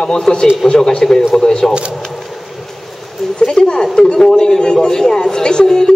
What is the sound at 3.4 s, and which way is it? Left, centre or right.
A man's voice, left.